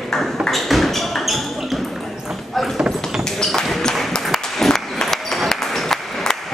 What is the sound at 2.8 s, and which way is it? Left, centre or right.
Clip-clop, centre.